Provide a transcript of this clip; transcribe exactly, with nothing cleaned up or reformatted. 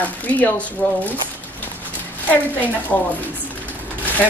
Brioche rolls, everything to Aldi's.